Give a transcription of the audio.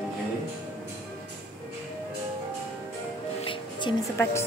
Idziemy zobaczyć.